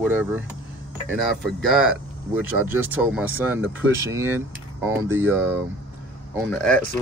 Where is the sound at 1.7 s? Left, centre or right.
Centre.